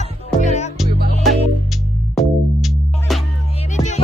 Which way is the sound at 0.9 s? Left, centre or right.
Right.